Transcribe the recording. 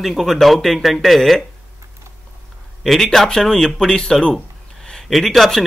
ఇంకొక డౌట్ ఏంటంటే edit option ఎప్పుడు ఇస్తాడు? Edit option.